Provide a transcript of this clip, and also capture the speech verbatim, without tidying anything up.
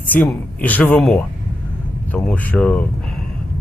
Цим і живемо. Тому що.